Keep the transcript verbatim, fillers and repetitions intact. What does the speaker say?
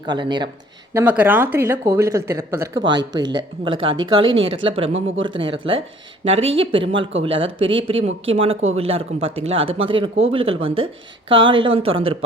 கால நேரம். நமக்கு ராத்திரியில் கோவில்கள் திறப்பதற்கு வாய்ப்பு இல்லை. உங்களுக்கு அதிகாலை நேரத்தில், பிரம்ம முகூர்த்த நேரத்தில் நிறைய பெருமாள் கோவில், அதாவது பெரிய பெரிய முக்கியமான கோவில்லாம் இருக்கும் பார்த்தீங்களா, அது மாதிரியான கோவில்கள் வந்து காலையில் வந்து திறந்துருப்பாங்க.